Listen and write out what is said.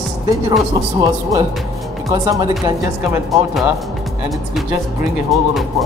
It's dangerous also as well, because somebody can just come and alter and it could just bring a whole lot of problems.